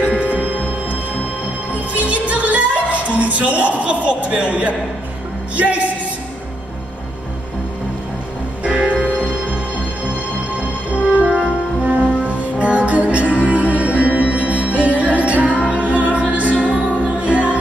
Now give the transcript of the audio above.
Ik vind je toch leuk? Doe niet zo opgefokt, wil je? Jezus! Elke keer weer een koude morgen zonder jou.